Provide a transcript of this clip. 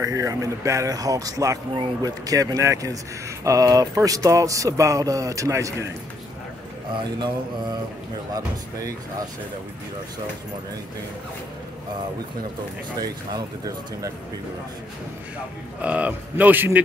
Here, I'm in the Battlehawks locker room with Kevin Atkins. First thoughts about tonight's game? We made a lot of mistakes. I say that we beat ourselves more than anything. We clean up those mistakes, and I don't think there's a team that can beat with us. Notice you.